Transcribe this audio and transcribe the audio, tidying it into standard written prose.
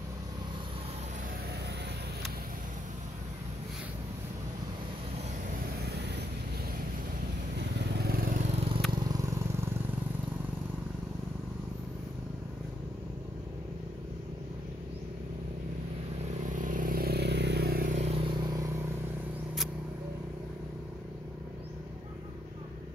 (no speech)